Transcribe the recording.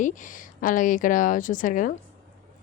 అలాగే ఇక్కడ చూసారు కదా.